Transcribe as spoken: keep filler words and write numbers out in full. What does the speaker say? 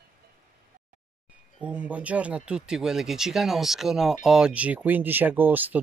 Un buongiorno a tutti quelli che ci conoscono. Oggi quindici agosto.